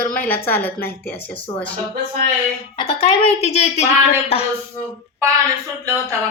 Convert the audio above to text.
महिला चालत नाही ते अशा सुवाशी. आता कसं आहे? आता काय माहिती जे त्याची पाणी प्रथा. पाणी सुटलं होतं.